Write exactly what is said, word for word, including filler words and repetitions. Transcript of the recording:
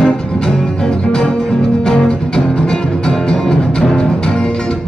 (no speech)